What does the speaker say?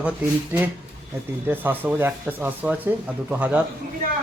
দেখো তিনটে, এই তিনটে 700 বলছে, একটা 700 আছে আর দুটো 1000।